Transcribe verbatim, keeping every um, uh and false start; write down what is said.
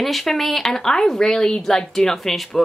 Finish for me, and I really like do not finish books.